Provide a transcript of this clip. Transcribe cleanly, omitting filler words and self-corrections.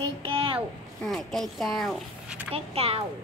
Cây cao. Rồi, cây cao. Cái cầu.